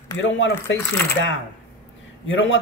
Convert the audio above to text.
You don't want them facing down. You don't want